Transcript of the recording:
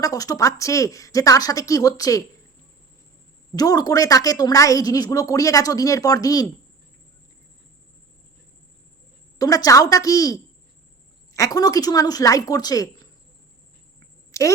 কষ্ট পাচ্ছে যে তার সাথে কি হচ্ছে। জোর করে তাকে তোমরা এই জিনিসগুলো করিয়ে গেছো দিনের পর দিন। তোমরা চাওটা কি? এখনো কিছু মানুষ লাইভ করছে। এই।